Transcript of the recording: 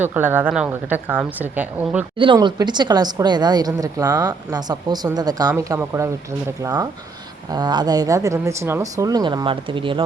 கலராக தான் நான் உங்கள்கிட்ட காமிச்சிருக்கேன். உங்களுக்கு இதில் உங்களுக்கு பிடிச்ச கலர்ஸ் கூட ஏதாவது இருந்திருக்கலாம். நான் சப்போஸ் வந்து அதை காமிக்காமல் கூட விட்டுருந்துருக்கலாம். அதை ஏதாவது இருந்துச்சுனாலும் சொல்லுங்கள், நம்ம அடுத்த வீடியோவில்.